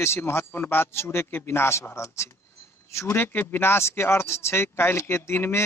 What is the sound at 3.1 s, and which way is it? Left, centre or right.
Speech, left.